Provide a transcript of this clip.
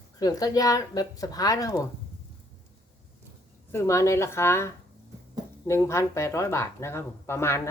เครื่องตัดหญ้าแบบสะพายนะครับผม ซื้อมาในราคา 1,800 บาทนะครับผมประมาณนะ